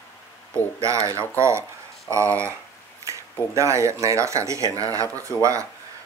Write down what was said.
ปลูกได้แล้วก็ ปลูกได้ในลักษณะที่เห็นนะครับ ก็คือว่า